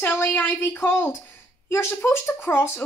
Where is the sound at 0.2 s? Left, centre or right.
Left.